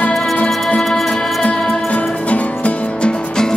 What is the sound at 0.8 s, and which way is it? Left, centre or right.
Music, centre.